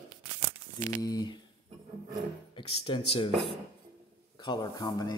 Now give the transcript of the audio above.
The extensive color combination.